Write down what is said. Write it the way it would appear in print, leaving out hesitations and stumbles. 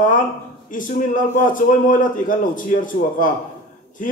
Khan i sumin Lalpa chawimawi la tih khan lo chhiar chhuak a.